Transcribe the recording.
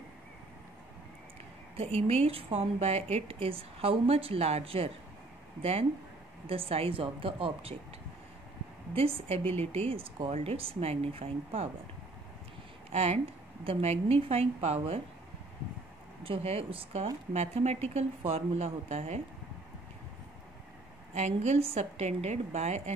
The image formed by it is how much larger than the size of the object. This ability is called its magnifying power. And the magnifying power जो है उसका mathematical formula होता है angle subtended by an